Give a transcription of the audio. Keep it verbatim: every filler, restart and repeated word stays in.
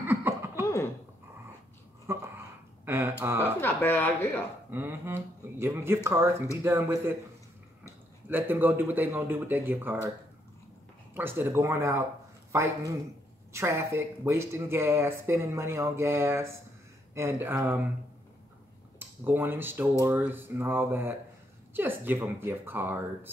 Mm. And, uh, That's not a bad idea. Mm-hmm. Give them gift cards and be done with it. Let them go do what they gonna do with that gift card. Instead of going out, fighting traffic, wasting gas, spending money on gas, and um, going in stores and all that. Just give them gift cards.